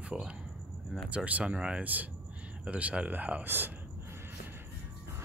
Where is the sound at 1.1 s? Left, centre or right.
Centre.